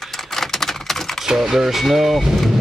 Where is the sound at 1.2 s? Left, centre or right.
Centre.